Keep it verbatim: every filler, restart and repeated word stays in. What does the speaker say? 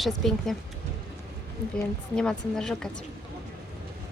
Jest pięknie, więc nie ma co narzekać.